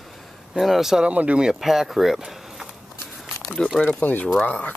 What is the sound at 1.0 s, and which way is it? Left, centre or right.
Speech, right.